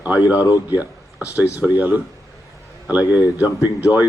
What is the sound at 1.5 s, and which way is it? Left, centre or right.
Speech, centre.